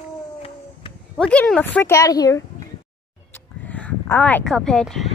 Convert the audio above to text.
We're getting the frick out of here. Alright, Cuphead.